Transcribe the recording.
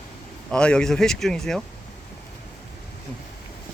아, 여기서 회식 중이세요?